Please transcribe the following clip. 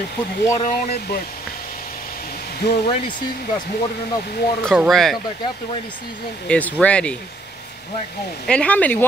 Putting water on it, but during rainy season, that's more than enough water. Correct. So when we come back after rainy season, it's ready. It's black gold. And how many?